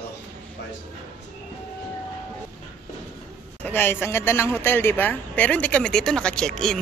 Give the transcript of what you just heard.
So guys, ang ganda ng hotel, di ba? Pero hindi kami dito naka-check-in.